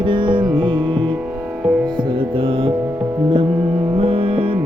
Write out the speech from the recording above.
ಸದಾ ನಮ್ಮ.